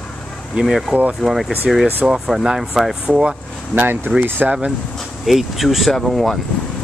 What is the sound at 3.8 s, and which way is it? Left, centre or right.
Speech, right.